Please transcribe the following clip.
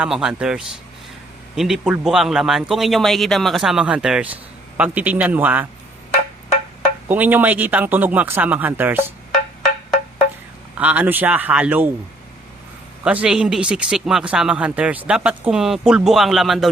Hunters. Hindi pulbura ang laman. Kung inyo makikita, mga kasamang hunters, pag titingnan mo ha, kung inyo makikita ang tunog, mga kasamang hunters, ano siya, hollow. Kasi hindi isiksik, mga kasamang hunters. Dapat kung pulbura ang laman daw.